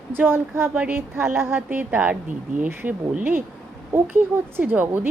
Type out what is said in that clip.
জলখাবারের থালা হাতে তার দিদি এসে বললে, ও কি হচ্ছে জগদীশ?